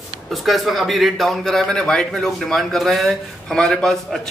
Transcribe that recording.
उसका इस वक्त अभी रेट डाउन करा है मैंने। वाइट में लोग डिमांड कर रहे हैं, हमारे पास।